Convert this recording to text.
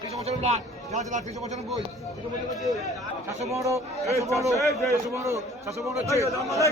395 লাখ, যা আছে লাখ, 395, 395, 715, 715, 715, 715 হচ্ছে।